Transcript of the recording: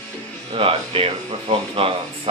Oh, damn it, my phone's not on silent.